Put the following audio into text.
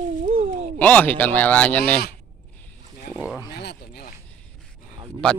Oh, ikan merahnya nih. Wah. Merah tuh, merah. 4.